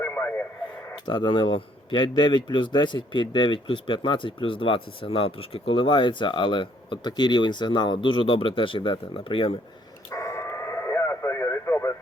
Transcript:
Приймання. Та, Данило. 5-9 плюс 10, 5-9 плюс 15 плюс 20. Сигнал трошки коливається, але от такий рівень сигналу. Дуже добре теж йдете на прийомі. Ясно, Юрій, добре.